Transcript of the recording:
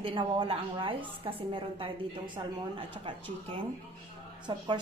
Hindi nawawala ang rice kasi meron tayo ditong salmon at saka chicken. So of course,